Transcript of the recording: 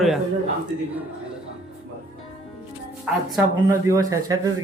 आजचा पूर्ण दिवस ह्याच्यातच.